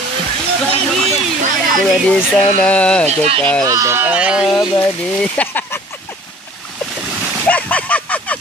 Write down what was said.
Di sana kekal dan abadi.